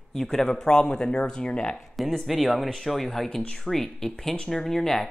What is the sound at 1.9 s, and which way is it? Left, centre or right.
Speech, centre.